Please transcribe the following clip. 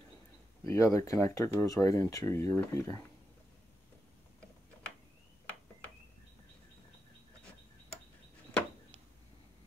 The other connector goes right into your repeater.